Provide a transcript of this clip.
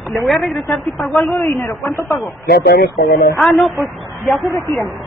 Le voy a regresar si pagó algo de dinero. ¿Cuánto pagó? No, todavía no pagó nada. Ah, no, pues ya se retiran.